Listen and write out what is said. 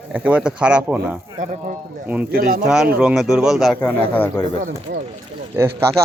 একেবারে তো খারাপও না। 29 ধান রঙে দুর্বল, তার কারণে 1000 করে বেচছে। কাকা।